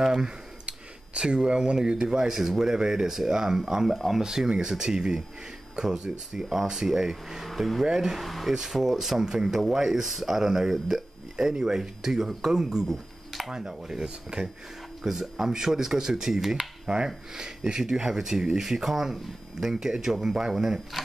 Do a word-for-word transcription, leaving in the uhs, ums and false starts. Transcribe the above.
Um, to uh, one of your devices, whatever it is. Um, I'm, I'm assuming it's a T V because it's the R C A. The red is for something, the white is, I don't know. The, anyway, do your, go and Google, find out what it is, okay? Because I'm sure this goes to a T V, all right? If you do have a T V, if you can't, then get a job and buy one, innit?